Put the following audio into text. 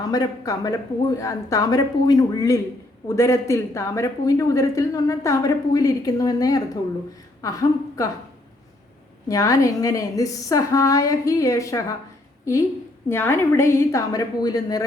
കമലപ്പൂ, താമരപ്പൂവിനുള്ളിൽ, ഉദരത്തിൽ, താമരപ്പൂവിന്റെ ഉദരത്തിൽ എന്ന് പറഞ്ഞാൽ താമരപ്പൂവിലിരിക്കുന്നു എന്നേ അർത്ഥമുള്ളൂ. അഹം കഹ, ഞാൻ എങ്ങനെ, നിസ്സഹായ ഹി ഏഷഃ, ഈ ഞാനിവിടെ ഈ താമരപ്പൂവിൽ.